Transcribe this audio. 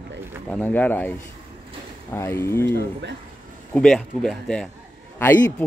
Tá na garagem. Aí. Coberto? Coberto, coberto, é. Aí, por